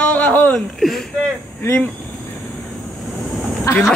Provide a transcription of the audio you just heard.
Ako kahon. Lima.